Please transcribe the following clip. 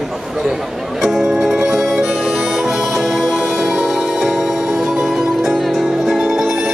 Sí.